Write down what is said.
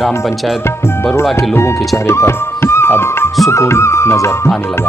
ग्राम पंचायत बरोड़ा के लोगों के चेहरे पर अब सुकून नजर आने लगा।